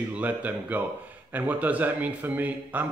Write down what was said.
Let them go. And what does that mean for me? I'm